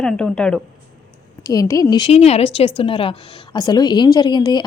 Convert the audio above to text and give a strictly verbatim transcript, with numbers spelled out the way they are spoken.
అంటూ ఉంటాడు. ఏంటి, నిషిని అరెస్ట్ చేస్తున్నారా? అసలు ఏం జరిగింది?